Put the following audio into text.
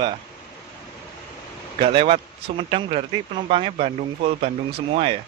Gak lewat Sumedang berarti penumpangnya Bandung, full Bandung semua ya?